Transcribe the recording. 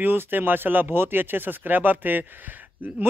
Views थे माशाल्लाह, बहुत ही अच्छे सब्सक्राइबर थे।